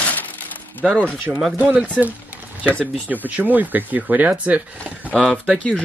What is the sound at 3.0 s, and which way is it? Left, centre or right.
Speech, right.